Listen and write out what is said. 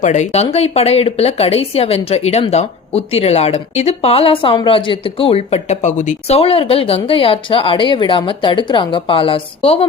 படை கங்கை படையெடுப்புல கடைசியா வென்ற இடம்தான் உத்திரலாடம். இது பாலா சாம்ராஜ்யத்துக்கு உள்பட்ட பகுதி. சோழர்கள் கங்கை ஆற்ற அடைய விடாம தடுக்கிறாங்க பாலாஸ். கோபம்.